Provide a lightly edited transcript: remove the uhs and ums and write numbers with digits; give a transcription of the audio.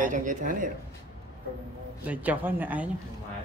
ចង់និយាយថានេះ ដែលចុះហើយអ្នកឯង។